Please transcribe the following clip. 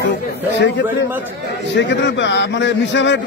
সেই ক্ষেত্রে মানে মিশা ভাই।